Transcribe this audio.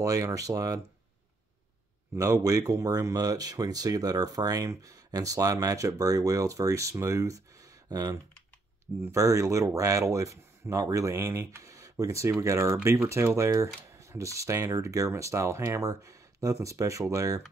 Play on our slide. No wiggle room much. We can see that our frame and slide match up very well. It's very smooth. Very little rattle, if not really any. We can see we got our Beavertail there. Just a standard government style hammer. Nothing special there.